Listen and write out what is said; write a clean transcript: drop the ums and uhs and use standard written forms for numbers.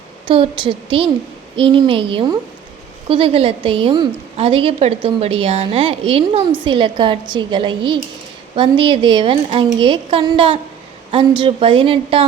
தோற்றத்தின் இனிமையையும் குதூகலத்தையும் அதிகப்படுத்தும்படியான இன்னும் சில காட்சிகளை வந்தியத்தேவன் அங்கே கண்டான். அன்று 18ஆம்.